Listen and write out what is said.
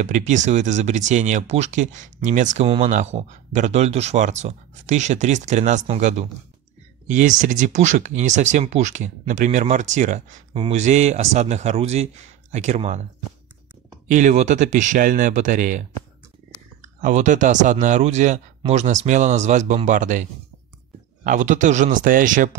Приписывает изобретение пушки немецкому монаху Бертольду Шварцу в 1313 году. Есть среди пушек и не совсем пушки, например, мортира в музее осадных орудий Акермана. Или вот эта пищальная батарея. А вот это осадное орудие можно смело назвать бомбардой. А вот это уже настоящая.